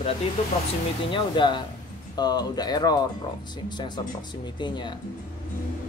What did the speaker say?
Berarti itu proximity-nya udah error, sensor proximity-nya.